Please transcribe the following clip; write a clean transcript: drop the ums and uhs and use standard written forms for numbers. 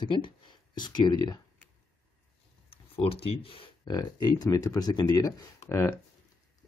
Second square jedha. 48 meter per second jedha.